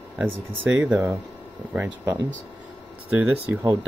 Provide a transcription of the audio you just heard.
As you can see, there are a range of buttons. To do this, you hold